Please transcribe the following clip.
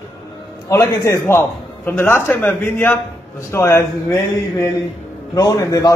All I can say is wow. From the last time I've been here, the store has really, really grown and they've